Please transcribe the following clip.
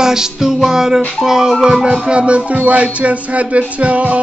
Splash the waterfall when I'm coming through. I just had to tell.